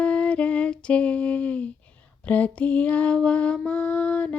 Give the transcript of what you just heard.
ప్రతి అవమాన.